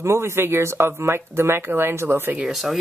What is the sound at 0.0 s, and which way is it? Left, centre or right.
Speech, right.